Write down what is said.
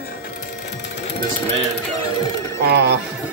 This man child. Ah.